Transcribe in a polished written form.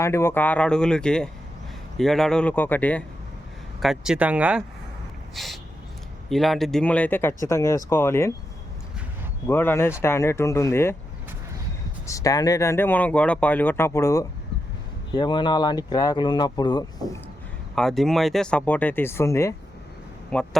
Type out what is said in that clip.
అలాంటి ఒక 6 అడుగులకి 7 అడుగులకి ఒకటి ఖచ్చితంగా ఇలాంటి దిమ్ములు అయితే ఖచ్చితంగా వేసుకోవాలి. గోడ అనేది స్టాండర్డ్ ఉంటుంది. స్టాండర్డ్ అంటే మనం గోడ పగిలికొట్టినప్పుడు ఏమైనా అలాంటి క్రాకులు ఉన్నప్పుడు ఆ దిమ్మ అయితే సపోర్ట్ అయితే ఇస్తుంది మొత్తం.